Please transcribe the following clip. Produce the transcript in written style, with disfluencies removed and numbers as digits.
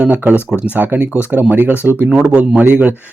ಕಳಿಸ್ಕೊಡ್ತೀನಿ ಸಾಕಾಣಿಕೆಗೋಸ್ಕರ. ಮರಿಗಳು ಸ್ವಲ್ಪ ಇನ್ನು ನೋಡ್ಬೋದು ಮರಿಗಳು.